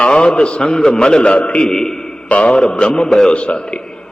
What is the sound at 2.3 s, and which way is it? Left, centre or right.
A man's voice, left.